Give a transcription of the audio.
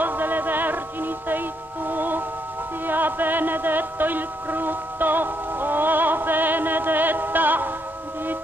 Delle vergini sei tu, sia benedetto il frutto, oh benedetta di